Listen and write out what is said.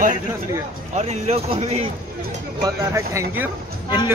और इन लोगों को भी बहुत सारा thank you.